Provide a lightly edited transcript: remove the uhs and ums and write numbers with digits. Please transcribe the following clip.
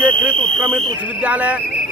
कृत उत्क्रमित उच्च विद्यालय।